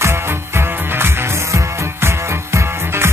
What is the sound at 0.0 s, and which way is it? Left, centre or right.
Music, right.